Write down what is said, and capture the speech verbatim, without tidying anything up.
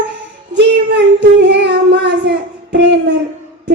जीवन तू है माझं प्रेम.